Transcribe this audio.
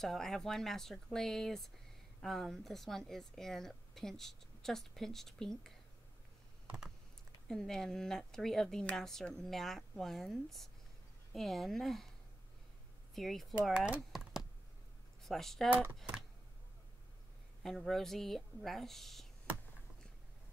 So I have one Master Glaze. This one is in just Pinched Pink. And then three of the Master Matte ones in Fury Flora, Flushed Up, and Rosy Rush.